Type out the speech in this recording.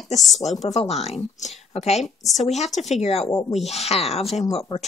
The slope of a line. Okay, so we have to figure out what we have and what we're